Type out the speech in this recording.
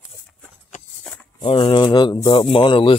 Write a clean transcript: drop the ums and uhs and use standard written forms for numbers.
I don't know nothing about monolith.